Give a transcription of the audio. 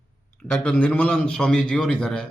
Doctor Nirmalananda ಸ್ವಾಮೀಜಿಯವರು ಇದ್ದಾರೆ.